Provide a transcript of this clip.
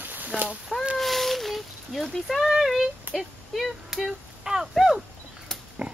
Don't find me. You'll be sorry if you do. Out. Go.